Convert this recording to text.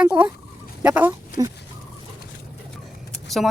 Ko oh. Dapa oh. So.